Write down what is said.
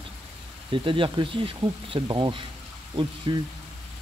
C'est-à-dire que si je coupe cette branche au-dessus